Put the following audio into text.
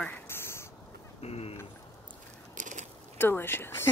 Delicious.